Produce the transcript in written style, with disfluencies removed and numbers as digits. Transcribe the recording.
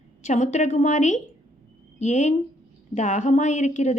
சமுத்திரகுமாரி, ஏன் தாகமாயிருக்கிறது?